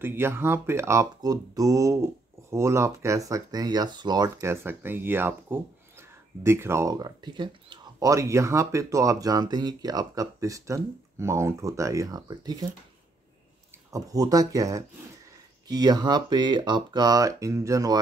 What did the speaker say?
तो यहाँ पे आपको दो होल आप कह सकते हैं या स्लॉट कह सकते हैं, ये आपको दिख रहा होगा, ठीक है। और यहाँ पे तो आप जानते हैं कि आपका पिस्टन माउंट होता है यहाँ पे, ठीक है। अब होता क्या है कि यहाँ पे आपका इंजन।